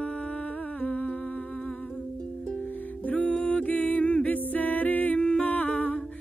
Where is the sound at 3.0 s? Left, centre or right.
Left.